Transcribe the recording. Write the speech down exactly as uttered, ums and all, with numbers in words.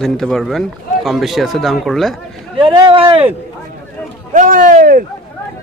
নিতে পারবেন, কম বেশি আছে দাম করলে।